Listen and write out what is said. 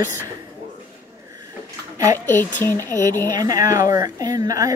At $18.80 an hour, and I